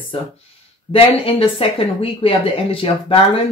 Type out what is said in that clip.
Then in the second week, we have the energy of balance.